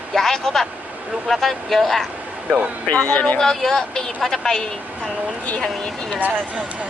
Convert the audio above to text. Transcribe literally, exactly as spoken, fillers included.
อย่าให้เขาแบบลุกแล้วก็เยอะอ่ะ โดดปี พอเขาลุกแล้วเยอะปีนเขาจะไปทางนู้นทีทางนี้ทีแล้ว ใช่ใช่ใช่